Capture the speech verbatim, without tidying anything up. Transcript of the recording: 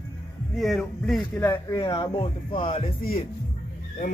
The look bleak like rain about to fall, you see it?